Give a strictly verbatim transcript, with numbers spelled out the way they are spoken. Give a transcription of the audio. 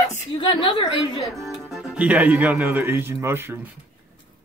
You got another Asian. Yeah, you got another Asian mushroom.